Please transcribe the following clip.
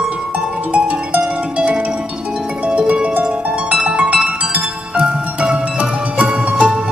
(no speech)